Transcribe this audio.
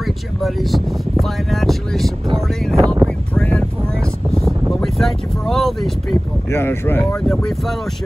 Preaching, but he's financially supporting, helping, praying for us. But we thank you for all these people. Yeah, that's right. Lord, that we fellowship.